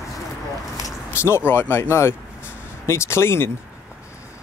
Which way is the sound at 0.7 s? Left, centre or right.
Left.